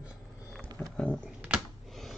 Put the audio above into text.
All right.